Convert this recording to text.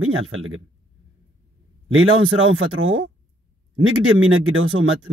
አልፈልግም። ሌላውን ስራውን ፈጥሮ ንግድ የሚነግደው ሰው።